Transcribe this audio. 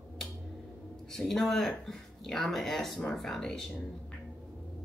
So you know what? Yeah, I'm gonna add some more foundation.